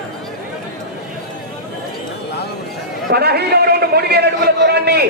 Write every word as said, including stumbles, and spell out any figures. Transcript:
పదహైదవ రౌండ్ మూడు వేల అడుగుల దూరాన్ని.